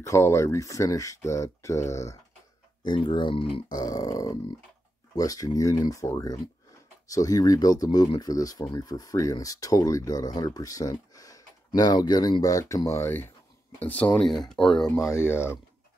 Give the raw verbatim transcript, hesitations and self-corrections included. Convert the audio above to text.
Recall I refinished that uh, Ingram um, Western Union for him. So he rebuilt the movement for this for me for free, and it's totally done, a hundred percent. Now, getting back to my Ansonia, or uh, my uh,